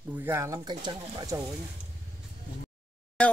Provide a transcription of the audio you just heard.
Đùi gà 5 cánh trắng họng bã trầu nhé.